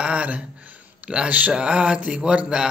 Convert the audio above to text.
Lasciati guardare.